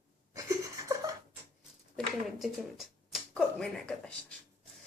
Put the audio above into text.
Dökemedi, dökemedi. Korkmayın arkadaşlar.